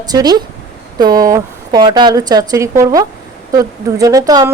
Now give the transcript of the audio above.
চচ্চড়ি, তো পরোটা আলু চচ্চড়ি করব। তো দুজনে তো আমরা।